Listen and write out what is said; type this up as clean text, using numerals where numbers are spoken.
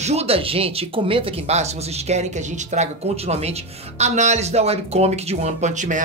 Ajuda a gente e comenta aqui embaixo se vocês querem que a gente traga continuamente análise da webcomic de One Punch Man.